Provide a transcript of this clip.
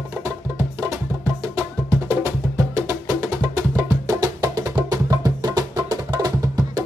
(no speech)